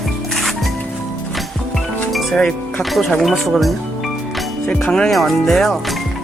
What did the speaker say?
제가 이 각도 잘 못 맞추거든요. 지금 강릉에 왔는데요.